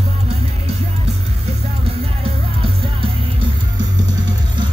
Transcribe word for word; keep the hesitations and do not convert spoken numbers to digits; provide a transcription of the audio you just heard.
Abominations, it's all a matter of time.